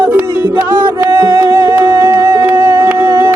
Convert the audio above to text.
Cigarette.